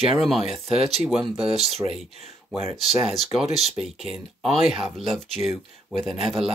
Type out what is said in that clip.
Jeremiah 31 verse 3, where it says, God is speaking, I have loved you with an everlasting.